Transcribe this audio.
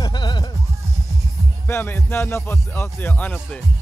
Family, it's not enough of us here, honestly.